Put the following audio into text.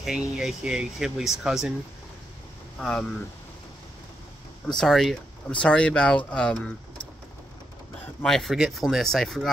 Kenny, aka Kibley's cousin. I'm sorry about my forgetfulness.